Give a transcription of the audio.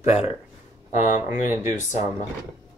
Better. I'm going to do some.